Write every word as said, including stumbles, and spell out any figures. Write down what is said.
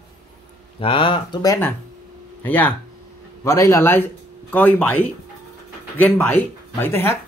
Đó, touchpad nè, thấy chưa? Và đây là Core i bảy Gen bảy bảy tê hát.